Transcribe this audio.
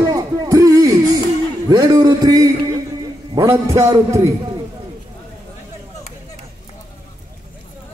3 each. Veduru 3, Modanthyaru 3.